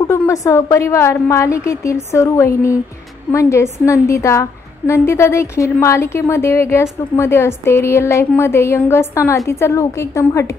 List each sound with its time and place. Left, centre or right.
0.0 s a woman's voice: left